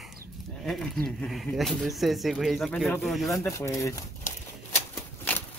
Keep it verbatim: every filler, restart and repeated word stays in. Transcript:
No sé ese güey. Está pendejo tu ayudante, pues.